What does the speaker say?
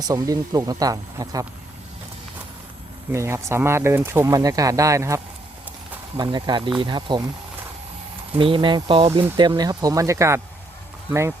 สมดินปลูกต่างๆนะครับ นี่ครับสามารถเดินชมบรรยากาศได้นะครับ บรรยากาศดีนะครับผม มีแมงปอบินเต็มเลยครับผมบรรยากาศ แมง